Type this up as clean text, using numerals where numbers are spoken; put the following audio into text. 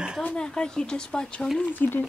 Don't act like you just bought Chonies. You didn't.